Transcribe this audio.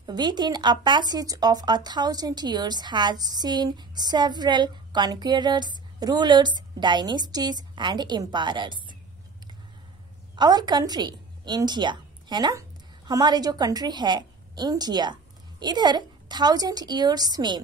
Within a passage of 1,000 years has seen several conquerors, rulers, dynasties and empires. Our country India, है ना, हमारे जो country है India, इधर 1000 years में।